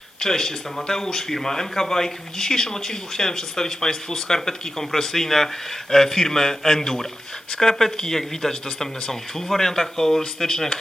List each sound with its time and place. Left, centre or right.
0.2 s speech: centre